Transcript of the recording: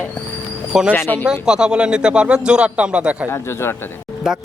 ফোনের সঙ্গে কথা বলে নিতে পারবে। জোড়াটা আমরা দেখাই। হ্যাঁ, জোড়াটা দেখ।